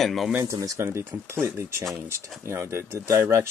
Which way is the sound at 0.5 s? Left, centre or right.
Right.